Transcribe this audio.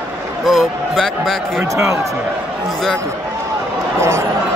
Back Mentality. Exactly.